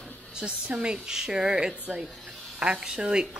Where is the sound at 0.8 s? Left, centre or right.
Centre.